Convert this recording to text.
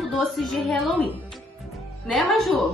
Doces de Halloween. Né, Maju?